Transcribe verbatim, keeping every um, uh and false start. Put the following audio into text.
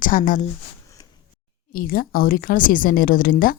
Channel. ಈಗ ಅವರಿಕಾಳು season ಇರೋದ್ರಿಂದ.